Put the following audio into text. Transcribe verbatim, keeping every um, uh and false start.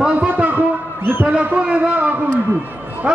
Malbata xwe ji telefonê ve axivîbû.